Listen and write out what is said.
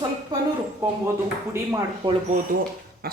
ಸ್ವಲ್ಪನೂ ರುಬ್ಕೊಬೋದು, ಪುಡಿ ಮಾಡ್ಕೊಳ್ಬೋದು.